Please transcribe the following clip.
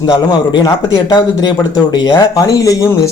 இருந்தாலும் அவருடைய 48வது திரைப்படத்துடைய பணியிலையும்.